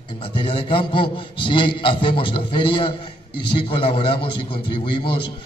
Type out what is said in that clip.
En materia de campo, sí hacemos la feria y sí colaboramos y contribuimos.